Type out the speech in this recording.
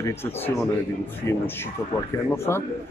Realizzazione di un film uscito qualche anno fa.